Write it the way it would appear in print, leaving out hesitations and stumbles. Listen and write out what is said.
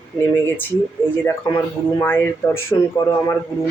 নেমে গেছি। এই যে দেখো আমার গুরু মায়ের দর্শন করো, আমার গুরু।